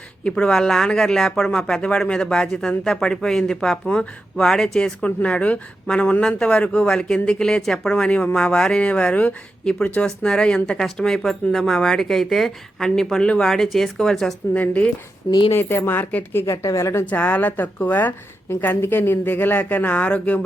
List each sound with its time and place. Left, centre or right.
0.3 s speech: centre
5.0 s a woman's voice: left
14.5 s a woman's voice: left
15.5 s a woman's voice: left
17.1 s speech: left